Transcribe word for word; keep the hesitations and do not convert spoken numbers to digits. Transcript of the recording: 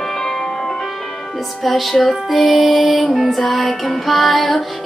The special things I compile.